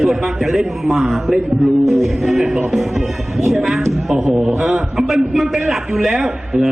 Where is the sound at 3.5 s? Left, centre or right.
Centre.